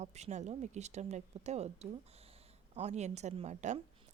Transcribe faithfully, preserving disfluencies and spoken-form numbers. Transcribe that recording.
Optional, మీకు ఇష్టం లేకపోతే వద్దు. ఆనియన్స్ అనమాట.